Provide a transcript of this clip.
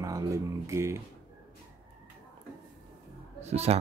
Lem G. Susah.